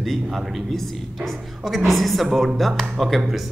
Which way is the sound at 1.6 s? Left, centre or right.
Centre.